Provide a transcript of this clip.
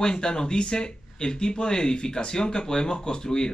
Cuenta nos dice el tipo de edificación que podemos construir.